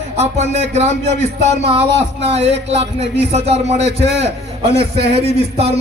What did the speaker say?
આપણને ગ્રામ્ય વિસ્તારમાં આવાસના 1,20,000 મળે છે અને શહેરી વિસ્તારમાં.